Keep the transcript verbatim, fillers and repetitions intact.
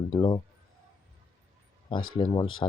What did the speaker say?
আসলে মন।